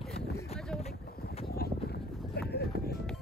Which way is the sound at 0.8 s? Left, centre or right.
Left.